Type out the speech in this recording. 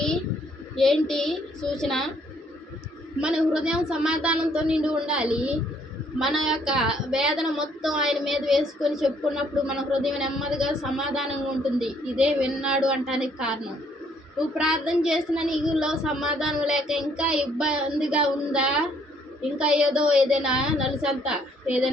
ఏంటి సూచన? మన హృదయం సమాధానంతో నిండి ఉండాలి. మన యొక్క వేదన మొత్తం ఆయన మీద వేసుకొని చెప్పుకున్నప్పుడు మన హృదయం నెమ్మదిగా సమాధానంగా ఉంటుంది. ఇదే విన్నాడు అంటానికి కారణం. నువ్వు ప్రార్థన చేసిన నీలో సమాధానం లేక ఇంకా ఇబ్బందిగా ఉందా? ఇంకా ఏదైనా నలుసంత ఏదైనా.